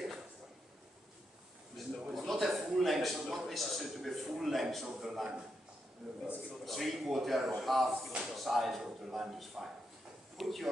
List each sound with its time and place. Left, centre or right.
1.8 s a sound: centre
4.8 s a man's voice: centre
7.9 s speech: right
8.4 s speech: centre